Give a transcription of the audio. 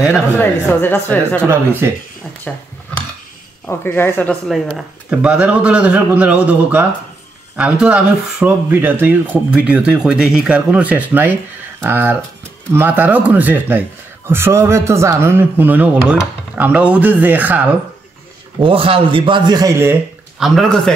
না, যেটা চুলাই রইছে। আচ্ছা। ওকে গাইস, ওটা চুলাইবা। তো বাজার কত দর্শক বন্ধুরা, ও দেখউক্কা, আমি সব ভিডিওতেই কই দেই, হিকার কোনো শেষ নাই, আর মাতারও কোনো শেষ নাই। সবে তো জানইন, হুনইন হকলই। আমরা ওদের যে খাল, ও খাল দি বাজি খাইলে আমরার কাছে।